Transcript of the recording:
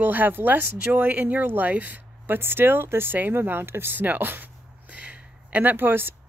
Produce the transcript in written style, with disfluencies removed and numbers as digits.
Will have less joy in your life, but still the same amount of snow. And that post